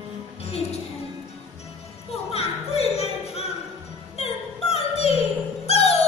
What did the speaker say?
明成，我把归来堂能帮的都。